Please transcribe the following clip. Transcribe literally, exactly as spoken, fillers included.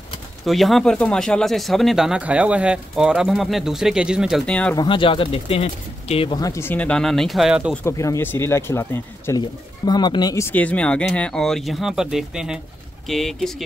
तो यहाँ पर तो माशाल्लाह से सब ने दाना खाया हुआ है और अब हम अपने दूसरे केजेस में चलते हैं और वहाँ जाकर देखते हैं कि वहाँ किसी ने दाना नहीं खाया तो उसको फिर हम ये सीरीलैक खिलाते हैं। चलिए अब हम अपने इस केज में आ गए हैं और यहाँ पर देखते हैं कि किस।